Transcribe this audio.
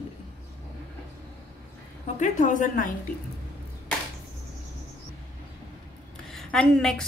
Okay, 1090. And next.